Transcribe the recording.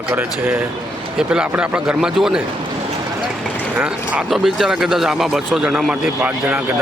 કરે છે એ પહેલાં આપણે આપણા ઘરમાં જુઓ ને. હા, આ તો બિચારા કદાચ આમાં 200 જણામાંથી 5 જણા કદાચ.